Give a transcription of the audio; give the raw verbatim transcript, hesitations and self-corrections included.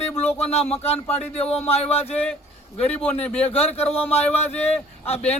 ગરીબ લોકોના મકાન પાડી દેવામાં આવ્યા છે, ગરીબોને બેઘર કરવામાં આવ્યા છે. આ બેન.